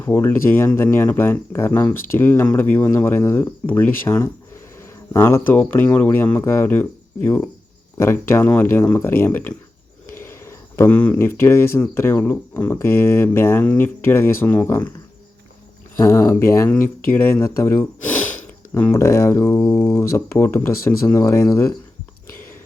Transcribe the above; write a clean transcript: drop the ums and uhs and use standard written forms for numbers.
Hold ചെയ്യാൻ തന്നെയാണ് plan. കാരണം സ്റ്റിൽ നമ്മുടെ വ്യൂ എന്ന് പറയുന്നത് ബുള്ളിഷാണ്. നാളത്തെ ഓപ്പണിങ്ങോട് കൂടി നമുക്ക് ആ ഒരു വ്യൂ കറക്റ്റാണോ അല്ലയോ നമുക്കറിയാൻ പറ്റും. അപ്പം നിഫ്റ്റിയുടെ കേസ് ഇത്രയേ ഉള്ളൂ. നമുക്ക് ബാങ്ക് നിഫ്റ്റിയുടെ കേസ് ഒന്ന് നോക്കാം. ബാങ്ക് നിഫ്റ്റിയുടെ ഇന്നത്തെ ഒരു നമ്മുടെ ആ ഒരു സപ്പോർട്ടും റെസിസ്റ്റൻസ് എന്ന് പറയുന്നത്.